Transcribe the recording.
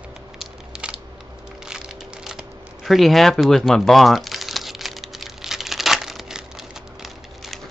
Pretty happy with my box.